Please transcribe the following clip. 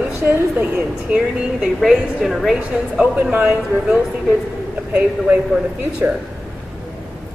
They end tyranny, they raise generations, open minds, reveal secrets, and pave the way for the future.